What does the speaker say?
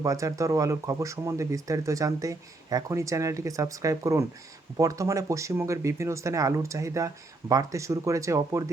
বাজার দর ও আলুর খবর সম্বন্ধে বিস্তারিত জানতে এখনই চ্যানেলটিকে সাবস্ক্রাইব করুন। বর্তমানে পশ্চিমবঙ্গের বিভিন্ন স্থানে আলুর চাহিদা বাড়তে শুরু করেছে। অপর।